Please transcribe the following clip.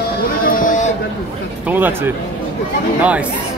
友達。ナイス。